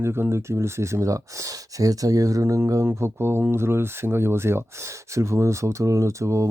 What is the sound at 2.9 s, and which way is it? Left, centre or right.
Speech, right.